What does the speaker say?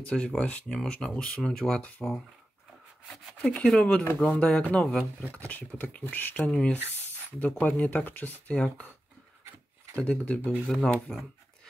Coś właśnie można usunąć łatwo. Taki robot wygląda jak nowy. Praktycznie po takim czyszczeniu jest dokładnie tak czysty jak wtedy, gdy byłby nowy.